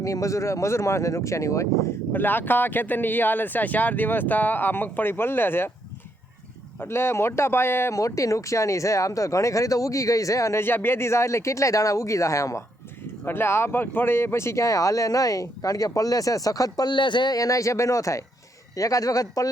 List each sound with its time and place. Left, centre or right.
0.0 s speech: left
2.1 s speech: left
6.8 s speech: left
7.9 s speech: left
10.6 s speech: left
13.2 s speech: left
16.9 s speech: left
17.3 s speech: left